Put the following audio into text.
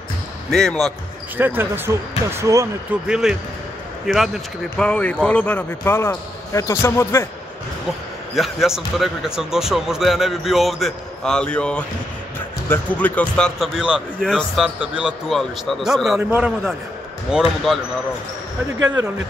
Nije im lako. Šteta da su oni tu bili, i Radnički bi pao, i Kolubara bi pala. Eto, samo dve. Ja sam to rekao i kad sam došao, možda ja ne bi bio ovde, ali da je publika od starta bila, da je od starta bila tu, ali šta da se radi. Dobro, ali moramo dalje. Moramo dalje, naravno. Ajde, generalni.